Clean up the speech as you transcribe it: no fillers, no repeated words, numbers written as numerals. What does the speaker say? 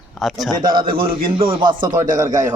আচ্ছা। যে টাকাতে গরু কিনবে ওই বাচ্চা তো ওই টাকার গায়ে হবে।